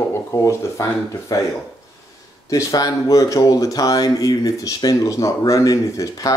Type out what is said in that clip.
What will cause the fan to fail. This fan works all the time, even if the spindle's not running, if there's power.